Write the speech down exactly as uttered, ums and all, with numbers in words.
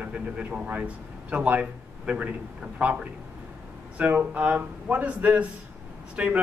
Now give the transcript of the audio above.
Of individual rights to life, liberty, and property. So um, what does this statement